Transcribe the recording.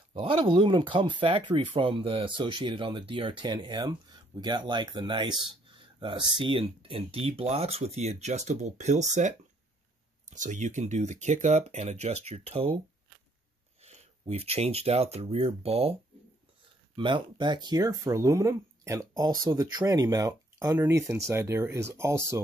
A lot of aluminum come factory from the Associated on the DR10M. We got like the nice C and D blocks with the adjustable pill set. So you can do the kick up and adjust your toe. We've changed out the rear ball mount back here for aluminum, and also the tranny mount underneath inside there is also